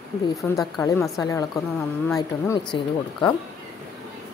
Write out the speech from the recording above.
ബീഫും തക്കാളി മസാലകളൊക്കെ ഒന്ന് നന്നായിട്ടൊന്ന് മിക്സ് ചെയ്ത് കൊടുക്കാം.